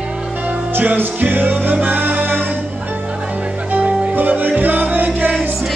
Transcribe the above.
Just kill the man, put the gun against.